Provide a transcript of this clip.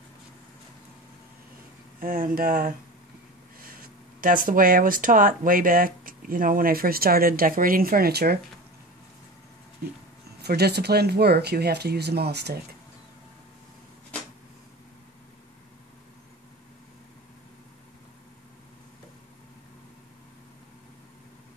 And that's the way I was taught way back, you know, when I first started decorating furniture. For disciplined work, you have to use a mahl stick.